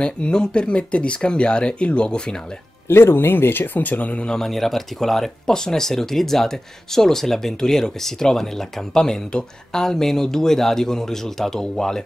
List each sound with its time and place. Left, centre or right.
0.0 s speech: centre
2.9 s speech: left
4.3 s speech: centre